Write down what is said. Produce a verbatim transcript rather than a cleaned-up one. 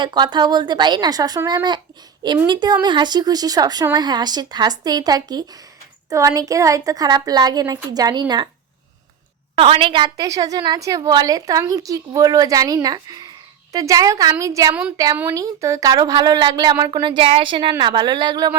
কথাও বলতে পারি না সবসময়। আমি এমনিতেও আমি হাসি খুশি, সবসময় হাসি হাসতেই থাকি। তো অনেকের হয়তো খারাপ লাগে নাকি জানি না, অনেক আত্মীয় স্বজন আছে বলে, তো আমি কি বলবো জানি না। তো যাই হোক, আমি যেমন তেমনই। তো কারো ভালো লাগলে আমার কোনো যায় আসে না, না ভালো লাগলেও আমার।